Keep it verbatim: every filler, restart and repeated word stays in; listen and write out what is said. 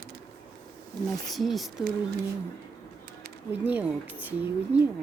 На цій стороні одні акції, одні.